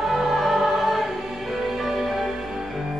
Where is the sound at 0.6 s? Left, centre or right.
Centre.